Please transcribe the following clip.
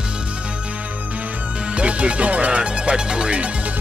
This is the Man Factory.